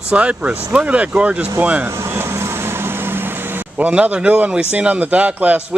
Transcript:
Cypress. Look at that gorgeous plant. Well, another new one we seen on the dock last